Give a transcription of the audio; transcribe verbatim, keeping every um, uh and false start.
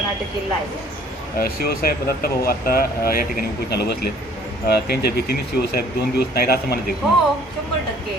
अटक केलेलं आहे. अ, शिवसाहेब दत्ताभाऊ आता अ, या ठिकाणी उपोषणाला बसले. अ, त्यांच्या भीतीने शिवसाहेब दोन दिवस नाहीत असं म्हणायचं आहे का? हो, शंभर टक्के.